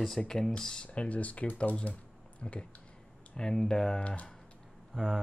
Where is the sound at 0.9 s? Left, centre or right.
Left.